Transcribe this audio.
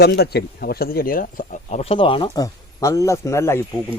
സുഗന്ധച്ചെടി, ഔഷധ ചെടിയല്ല, ഔഷധമാണ്. നല്ല സ്മെല്ലായി പൂക്കും.